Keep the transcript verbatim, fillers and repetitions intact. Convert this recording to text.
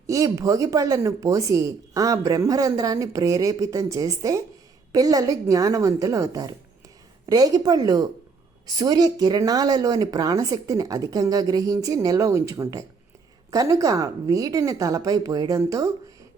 ఈ భోగిపళ్లను పోసి ఆ బ్రహ్మరంధ్రాన్ని ప్రేరేపితం చేస్తే పిల్లలు జ్ఞానవంతులు అవుతారు. రేగిపళ్ళు సూర్యకిరణాలలోని ప్రాణశక్తిని అధికంగా గ్రహించి నిల్వ ఉంచుకుంటాయి. కనుక వీటిని తలపై పోయడంతో.